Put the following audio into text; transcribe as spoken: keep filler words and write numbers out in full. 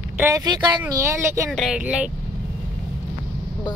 Traffic नहीं है लेकिन रेड लाइट।